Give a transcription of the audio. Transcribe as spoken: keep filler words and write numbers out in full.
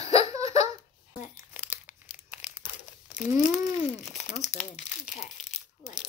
Mmm, smells good. Okay, let's.